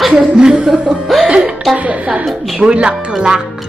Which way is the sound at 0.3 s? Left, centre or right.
Right.